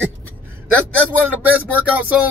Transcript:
That's one of the best workout songs.